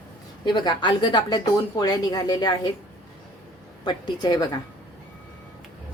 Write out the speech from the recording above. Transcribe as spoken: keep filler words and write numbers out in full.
हे बघा, अलगद आपल्या दोन पोळ्या निघालेल्या आहेत पट्टीच्या. हे बघा.